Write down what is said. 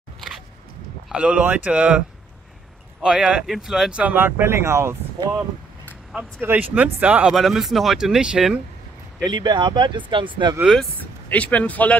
Hallo Leute, euer Influencer Marc Bellinghaus vom Amtsgericht Münster, aber da müssen wir heute nicht hin. Der liebe Herbert ist ganz nervös. Ich bin voller